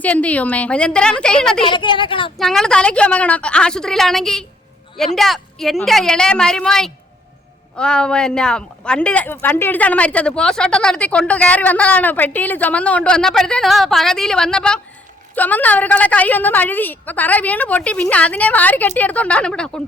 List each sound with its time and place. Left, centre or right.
0.0 s a woman's voice: centre
1.6 s a woman's voice: left
2.4 s a woman's voice: centre